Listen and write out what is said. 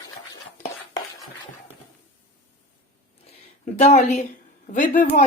Далі вибиваю.